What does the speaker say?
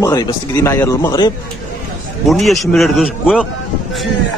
Lmeɣrib, as-tegg di lmeɛyar n Lmeɣrib. Wenni acemrar d uzeggaɣ.